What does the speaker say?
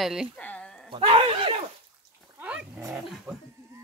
Eli.